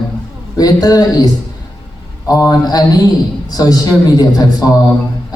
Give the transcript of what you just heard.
Whether it's on any social media platform.